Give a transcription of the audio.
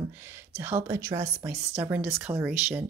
To help address my stubborn discoloration.